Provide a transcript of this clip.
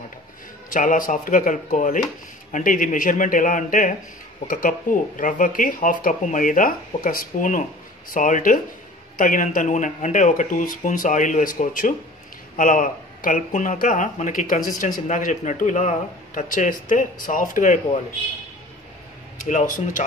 చాలా సాఫ్ట్గా కలుపుకోవాలి. అంటే ఇది మెజర్మెంట్ ఎలా అంటే, ఒక కప్పు రవ్వకి హాఫ్ కప్పు మైదా, ఒక స్పూను సాల్ట్, తగినంత నూనె, అంటే ఒక 2 స్పూన్స్ ఆయిల్ వేసుకోవచ్చు. అలా కలుపుకున్నాక మనకి కన్సిస్టెన్సీ ఇందాక చెప్పినట్టు ఇలా టచ్ చేస్తే సాఫ్ట్గా అయిపోవాలి. ఇలా వస్తుంది.